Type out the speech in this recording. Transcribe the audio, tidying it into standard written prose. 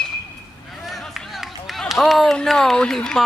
Oh no, he